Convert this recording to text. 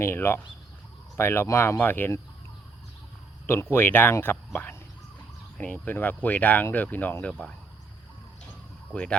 นี่เลาะ ไปเลาะมามาเห็น ต้นกล้วยด่างครับบาน อันนี้เพิ่นว่ากล้วยด่างเด้อพี่น้องเด้อบาน กล้วยด่าง